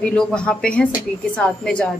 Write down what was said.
सभी लोग वहाँ पे हैं, सभी के साथ में जा।